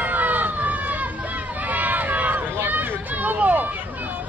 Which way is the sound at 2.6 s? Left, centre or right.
Right.